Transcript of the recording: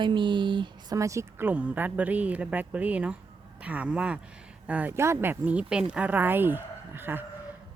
ยมีสมาชิกกลุ่มราสเบอร์รี่และแบล็คเบอร์รี่เนาะถามว่า ยอดแบบนี้เป็นอะไรนะคะ